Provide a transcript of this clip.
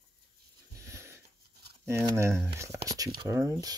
And then last two cards.